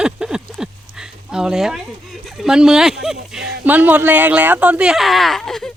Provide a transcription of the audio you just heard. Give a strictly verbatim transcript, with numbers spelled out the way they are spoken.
เอาแล้ว มันเมื่อย มันหมดแรงแล้วต้นที่ห้า